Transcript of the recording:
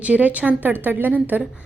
जिरे छान तडतडल्यानंतर.